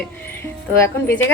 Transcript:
তো এখন বেজে।